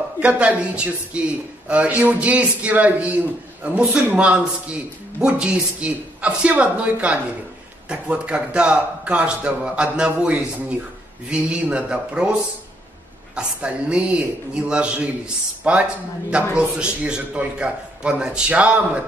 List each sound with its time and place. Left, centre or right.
0.2 s a man's voice: centre